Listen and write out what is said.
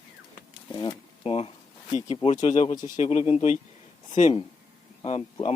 কী কী পরিচর্যা করছি সেগুলো কিন্তু ওই সেম।